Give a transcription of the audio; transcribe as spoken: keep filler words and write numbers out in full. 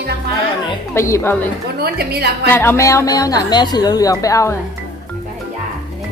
ไปหยิบเอาเลย คนนู้นจะมีรางวัล นั่นเอาแมวแมวน่ะแมวสีเหลืองๆไปเอาหน่อย ก็ให้ย่า